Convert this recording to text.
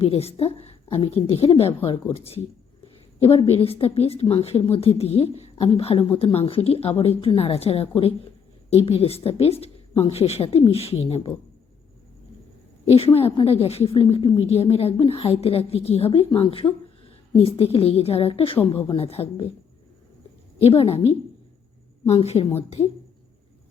বেরেস্তা আমি কিন্তু এখানে ব্যবহার করছি। এবার বেরেস্তা পেস্ট মাংসের মধ্যে দিয়ে আমি ভালো মতন মাংসটি আবারও একটু নাড়াচাড়া করে এই বেরেস্তা পেস্ট মাংসের সাথে মিশিয়ে নেব। এই সময় আপনারা গ্যাসের ফ্লেম একটু মিডিয়ামে রাখবেন, হাইতে রাখলে কী হবে, মাংস নিচ থেকে লেগে যাওয়ার একটা সম্ভাবনা থাকবে। এবার আমি মাংসের মধ্যে